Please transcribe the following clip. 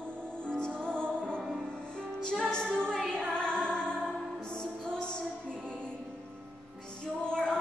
Tall, just the way I'm supposed to be. 'Cause you're